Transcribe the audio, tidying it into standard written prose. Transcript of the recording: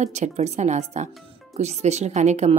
झटपट सा नाश्ता। कुछ स्पेशल खाने का।